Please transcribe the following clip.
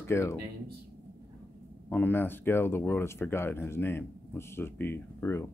Scale. Names. On a mass scale, the world has forgotten his name. Let's just be real.